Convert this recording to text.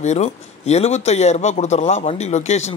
வெறும் 75,000 ரூபாய் கொடுத்துடலாம். வண்டி லொக்கேஷன்.